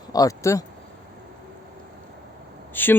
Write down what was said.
Arttı. Şimdi